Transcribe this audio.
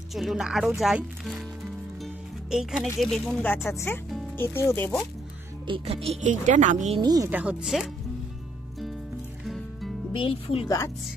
চলুন আরো যাই। এইখানে যে বেগুন গাছ আছে এতেও দেব। এইখানে এইটা নামিয়ে নিই। এটা হচ্ছে বেলফুল গাছ।